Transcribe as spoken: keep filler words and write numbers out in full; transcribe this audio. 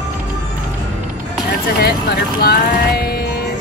That's a hit, butterflies.